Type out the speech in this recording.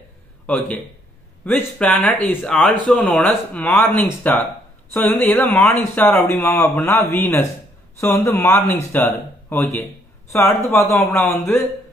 Okay, which planet is also known as morning star? So இது வந்து எதை morning star அப்படிம்பாங்க அப்படின்னா வீனஸ். ஸோ வந்து morning star. Okay, so அடுத்து பார்த்தோம் அப்படின்னா வந்து